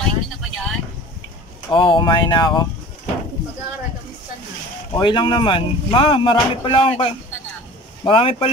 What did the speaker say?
Oo, kumain na ako. Pag-aaral, kamusta na? Okay lang naman. Ma, marami pala.